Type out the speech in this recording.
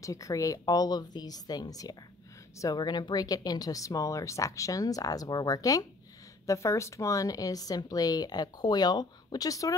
To create all of these things here. So we're going to break it into smaller sections as we're working. The first one is simply a coil, which is sort of